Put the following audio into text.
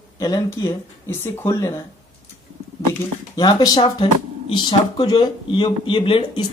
Elon की है इससे खोल लेना है। देखिए यहाँ पे शाफ्ट है, इस शाफ्ट को जो है ये ब्लेड इस